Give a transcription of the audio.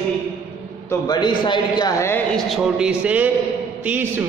तो बड़ी साइड क्या है, इस छोटी से 30।